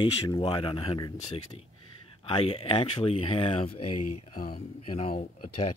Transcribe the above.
Nationwide on 160. I actually have a, and I'll attach.